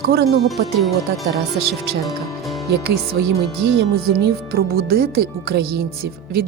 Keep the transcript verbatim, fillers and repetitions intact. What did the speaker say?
Нескореного патріота Тараса Шевченка, який своїми діями зумів пробудити українців від.